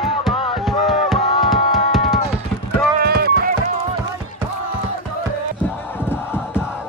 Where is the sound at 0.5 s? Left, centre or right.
Centre.